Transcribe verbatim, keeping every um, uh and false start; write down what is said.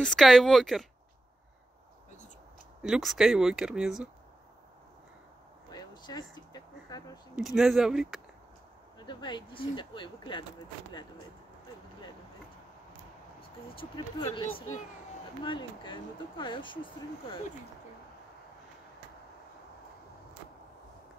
Скайуокер. Люк Скайуокер внизу. Ой, ушастик такой хорошенький. Динозаврик. Ну давай, иди сюда. Ой, выглядывает, выглядывает. Ой, выглядывает. Скажи, что приперлись? Маленькая, но такая шустренькая. Худенькая.